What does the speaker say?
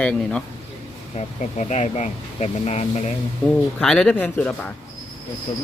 งนี่เนาะ ครับก็พอได้บ้าง แต่มันนานมาแล้ว โอ้ขายอะไรได้แพงสุดอะป๋า ก็สม